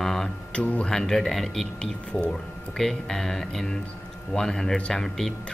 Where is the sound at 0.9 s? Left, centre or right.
Centre.